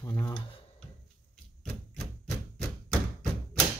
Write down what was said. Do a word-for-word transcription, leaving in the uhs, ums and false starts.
One off.